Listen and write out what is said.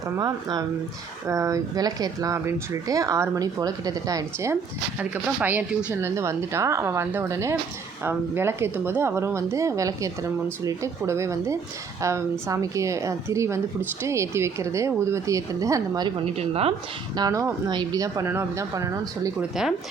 அப்புறமா விளக்கேற்றலாம் அப்படின்னு சொல்லிட்டு 6 மணி போல் கிட்டத்தட்ட ஆயிடுச்சு. அதுக்கப்புறம் பையன் டியூஷன்லேருந்து வந்துட்டான். அவன் வந்த உடனே விளக்கேற்றும் போது அவரும் வந்து விளக்கேற்றணும்னு சொல்லிட்டு கூடவே வந்து சாமிக்கு திரி வந்து பிடிச்சிட்டு ஏற்றி வைக்கிறது, ஊதுபத்தி ஏற்றுறது, அந்த மாதிரி பண்ணிகிட்டு இருந்தான். நானும் நான் இப்படி தான் பண்ணணும், அப்படி தான் பண்ணணும்னு சொல்லி கொடுத்தேன்.